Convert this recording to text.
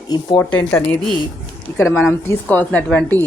Important అనేది ఇక్కడ మనం తీసుకోవాల్సినటువంటి.